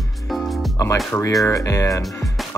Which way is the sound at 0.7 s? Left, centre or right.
Left.